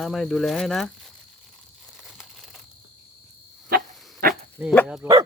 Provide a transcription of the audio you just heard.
ไม่ดูแลให้นะ นี่ครับ